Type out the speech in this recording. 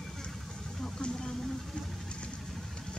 ដកកាមេរ៉ាមក។